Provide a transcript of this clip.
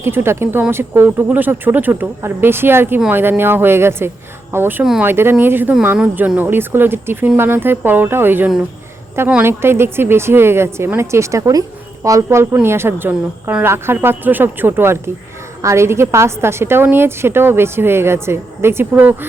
কিছুটা, কিন্তু আমার সে কৌটোগুলো সব ছোটো ছোটো আর বেশি আর কি ময়দা নেওয়া হয়ে গেছে। অবশ্য ময়দাটা নিয়েছি শুধু মানুর জন্য, ওর স্কুলে যে টিফিন বানাতে হয় পরোটা, ওই জন্য। তখন অনেকটাই দেখছি বেশি হয়ে গেছে, মানে চেষ্টা করি অল্প অল্প নিয়ে আসার জন্য, কারণ রাখার পাত্র সব ছোটো আর কি। আর এদিকে পাস্তা সেটাও নিয়েছি, সেটাও বেশি হয়ে গেছে দেখছি পুরো।